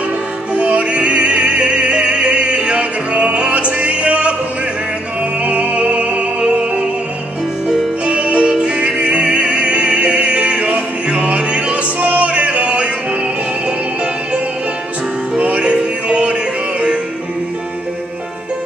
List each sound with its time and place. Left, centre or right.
0.6 s opera: right
3.5 s music: right
5.4 s music: right
8.0 s music: right
9.0 s opera: right
12.0 s music: right
12.3 s music: right
15.3 s music: right